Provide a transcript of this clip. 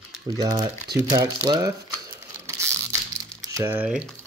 We got 2 packs left. Shay.